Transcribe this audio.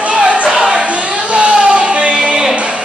More time, little old me.